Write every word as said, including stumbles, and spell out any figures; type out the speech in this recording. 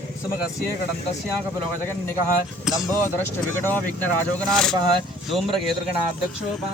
సుముఖస్యేకదంతస్య కపిలో గజకర్ణికః లంబోదరశ్చ వికటో విఘ్నరాజో గణాధిపః ధూమ్రకేతుర్గణాధ్యక్షో.